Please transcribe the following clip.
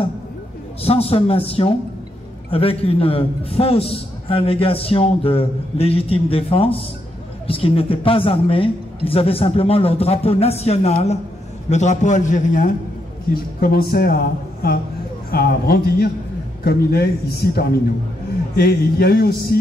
Sans sommation, avec une fausse allégation de légitime défense, puisqu'ils n'étaient pas armés, ils avaient simplement leur drapeau national, le drapeau algérien, qu'ils commençaient à brandir, comme il est ici parmi nous. Et il y a eu aussi